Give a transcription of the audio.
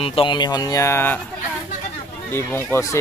Untung mihunnya dibungkusi.